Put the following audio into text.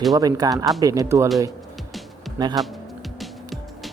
ถือว่าเป็นการอัปเดตในตัวเลย นะครับ